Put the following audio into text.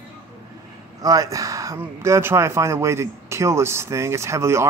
Alright, I'm gonna try to find a way to kill this thing. It's heavily armored.